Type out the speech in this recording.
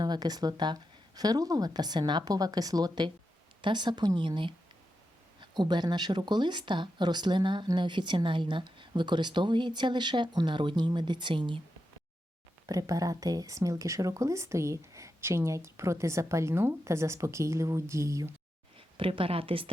Кислота, ферулова та синапова кислоти та сапоніни. Уберна широколиста рослина неофіцинальна, використовується лише у народній медицині. Препарати смілки широколистої чинять протизапальну та заспокійливу дію. Препарати.